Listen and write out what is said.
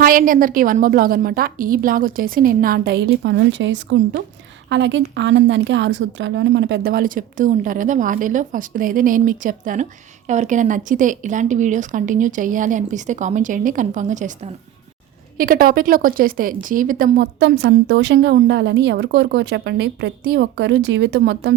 Hi అండి అందరికీ, one more blog అనమాట. ఈ బ్లాగ్ వచ్చేసి నేను నా డైలీ పనులు చేసుకుంటూ, అలాగే ఆనందానికి ఆరు సూత్రాలు అని మన పెద్దవాళ్ళు చెప్తూ ఉంటారు కదా, వాటిలో ఫస్ట్ అయితే నేను మీకు చెప్తాను. ఎవరికైనా నచ్చితే ఇలాంటి వీడియోస్ కంటిన్యూ చేయాలి అనిపిస్తే కామెంట్ చేయండి, కన్ఫామ్గా చేస్తాను. ఇక టాపిక్లోకి వచ్చేస్తే, జీవితం మొత్తం సంతోషంగా ఉండాలని ఎవరు కోరుకోరు చెప్పండి? ప్రతి ఒక్కరూ జీవితం మొత్తం.